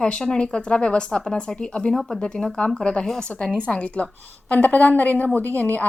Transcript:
Fashion आणि कचरा व्यवस्थापनासाठी अभिनव पद्धतीनं काम करत आहे, असं त्यांनी सांगितलं. पंतप्रधान नरेंद्र मोदी यांनी.